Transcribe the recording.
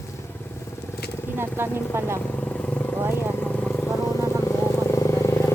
Tinatanim pa lang. O ayan, magkaroon na ng bunga yung.